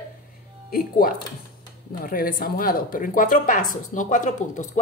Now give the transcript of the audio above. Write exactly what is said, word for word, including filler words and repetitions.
Y cuatro. Nos regresamos a dos, pero en cuatro pasos, no cuatro puntos.